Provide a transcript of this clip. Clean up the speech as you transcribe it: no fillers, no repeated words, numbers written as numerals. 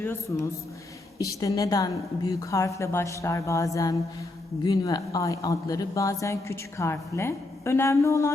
Görüyorsunuz. İşte neden büyük harfle başlar bazen gün ve ay adları, bazen küçük harfle. Önemli olan